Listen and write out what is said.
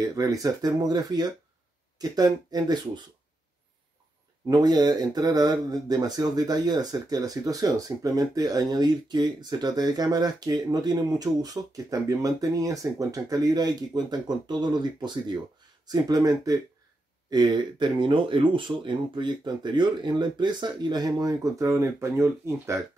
Realizar termografía, que están en desuso. No voy a entrar a dar demasiados detalles acerca de la situación, simplemente añadir que se trata de cámaras que no tienen mucho uso, que están bien mantenidas, se encuentran calibradas y que cuentan con todos los dispositivos. Simplemente terminó el uso en un proyecto anterior en la empresa y las hemos encontrado en el pañol intacto.